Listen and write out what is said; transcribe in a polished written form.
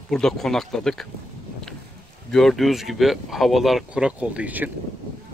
Burada konakladık. Gördüğünüz gibi havalar kurak olduğu için.